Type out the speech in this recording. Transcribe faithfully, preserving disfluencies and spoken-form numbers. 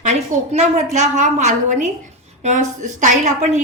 आणि कोकणामधला हा मालवणी स्टाईल आपण.